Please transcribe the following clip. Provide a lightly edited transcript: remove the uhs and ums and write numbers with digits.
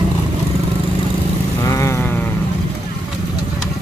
Nah.